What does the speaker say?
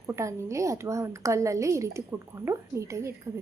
ಕುಟಾಣಿಲಿ ಅಥವಾ ಒಂದು ಕಲ್ಲಲ್ಲಿ ಈ ರೀತಿ ಕುಟ್ಕೊಂಡು ನೀಟಾಗಿ ಇಟ್ಕೋಬೇಕು.